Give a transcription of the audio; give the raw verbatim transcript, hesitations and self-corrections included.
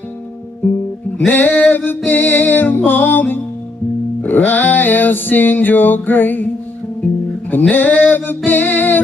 Never been a moment where I have seen your grace. Never been.